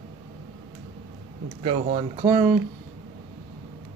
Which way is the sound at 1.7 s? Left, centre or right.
Centre.